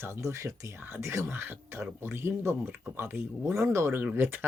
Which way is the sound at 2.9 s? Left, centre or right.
Right.